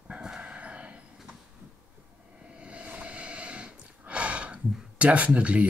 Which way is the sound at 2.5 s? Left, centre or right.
Right.